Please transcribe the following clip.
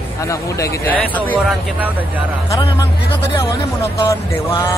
Anak muda gitu ya. Seumuran kita udah jarang. Karena memang kita tadi awalnya mau nonton Dewa.